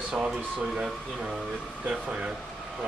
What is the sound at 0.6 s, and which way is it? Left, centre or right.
Speech, centre.